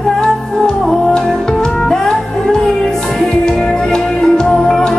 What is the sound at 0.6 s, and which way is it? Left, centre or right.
Music, centre.